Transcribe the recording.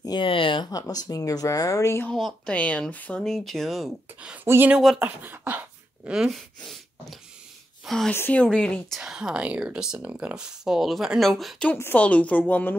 Yeah, that must mean you're very hot then. Funny joke. Well, you know what? I feel really tired. I said I'm gonna fall over. No, don't fall over, woman.